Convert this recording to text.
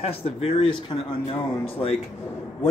Test the various kind of unknowns, like what